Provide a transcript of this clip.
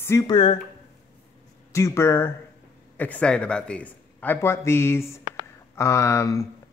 Super duper excited about these. I bought these.